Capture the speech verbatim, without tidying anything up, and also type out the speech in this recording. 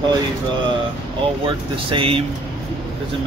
How they uh, all work the same. Doesn't